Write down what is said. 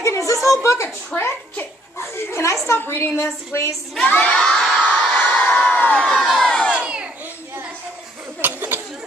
Is this whole book a trick? Can I stop reading this, please? No!